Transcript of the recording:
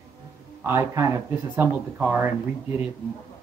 I kind of disassembled the car and redid it and